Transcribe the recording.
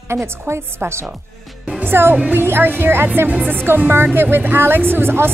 And it's quite special. So we are here at San Francisco Market with Alex, who is also